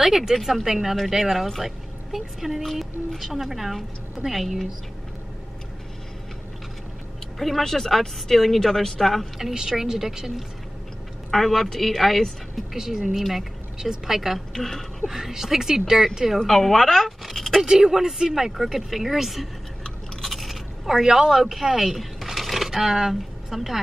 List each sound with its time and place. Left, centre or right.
0.0 s speech: centre
7.3 s speech: centre
9.4 s speech: centre
11.2 s speech: centre
12.7 s speech: centre
13.1 s speech: centre
13.7 s speech: centre
14.5 s speech: centre
15.0 s speech: centre
16.3 s speech: centre
17.6 s speech: centre
20.2 s scrape: centre
21.4 s speech: centre